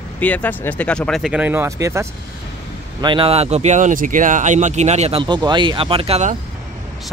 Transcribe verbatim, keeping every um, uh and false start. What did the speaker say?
Piezas, en este caso parece que no hay nuevas piezas. No hay nada copiado, ni siquiera hay maquinaria tampoco ahí aparcada.